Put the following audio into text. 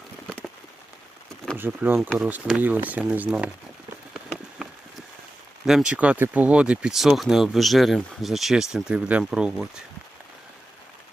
Вже пленка розслоїлася, не знаю. Будемо чекати погоди, підсохне, обезжирим, зачистимо та й будемо пробувати.